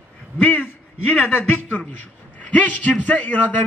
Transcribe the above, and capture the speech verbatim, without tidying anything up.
Biz yine de dik durmuşuz. Hiç kimse irademizi